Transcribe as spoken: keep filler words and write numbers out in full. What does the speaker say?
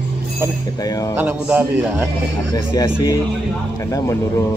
Kita yo Anak muda ya. Apresiasi karena menurut.